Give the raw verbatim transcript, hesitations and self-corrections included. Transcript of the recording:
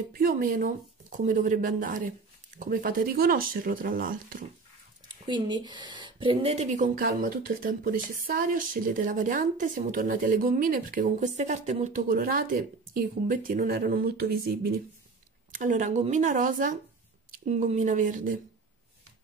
Più o meno come dovrebbe andare, come fate a riconoscerlo tra l'altro. Quindi prendetevi con calma tutto il tempo necessario, scegliete la variante. Siamo tornati alle gommine perché con queste carte molto colorate i cubetti non erano molto visibili. Allora, gommina rosa, gommina verde.